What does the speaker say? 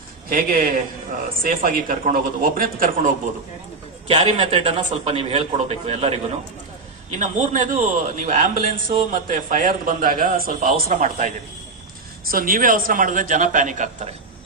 ಹೇಗೆ ಸೇಫ್ ಆಗಿ ಕರ್ಕೊಂಡು ಹೋಗೋದು, ಒಬ್ಬನೇ ಕರ್ಕೊಂಡು ಹೋಗ್ಬೋದು. ಕ್ಯಾರಿ ಮೆಥಡ್ ಅನ್ನ ಸ್ವಲ್ಪ ನೀವು ಹೇಳ್ಕೊಡ್ಬೇಕು ಎಲ್ಲರಿಗೂ. ಇನ್ನು ಮೂರನೇದು, ನೀವು ಆಂಬುಲೆನ್ಸ್ ಮತ್ತೆ ಫೈರ್ ಬಂದಾಗ ಸ್ವಲ್ಪ ಅವಸರ ಮಾಡ್ತಾ ಇದ್ದೀರಿ. ಸೊ ನೀವೇ ಅವಸರ ಮಾಡಿದ್ರೆ ಜನ ಪ್ಯಾನಿಕ್ ಆಗ್ತಾರೆ.